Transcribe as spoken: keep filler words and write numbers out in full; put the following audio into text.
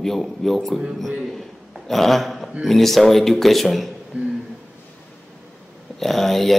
Minisita wa education. Mm. Uh,.